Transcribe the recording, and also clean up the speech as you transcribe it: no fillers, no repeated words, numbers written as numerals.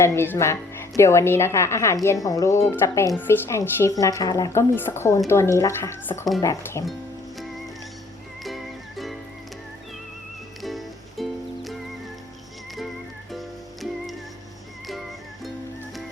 แซนด์วิชมา เดี๋ยววันนี้นะคะ อาหารเย็นของลูกจะเป็น Fish and Chip นะคะ แล้วก็มีสโคนตัวนี้ละค่ะ สโคนแบบเค็ม